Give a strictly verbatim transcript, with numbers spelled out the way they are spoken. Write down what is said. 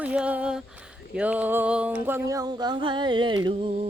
영광 영광 할렐루야.